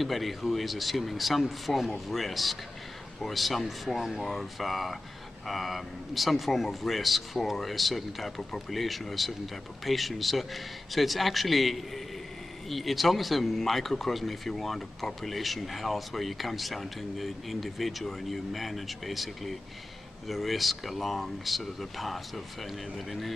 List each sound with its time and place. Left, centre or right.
0.0 s speech: centre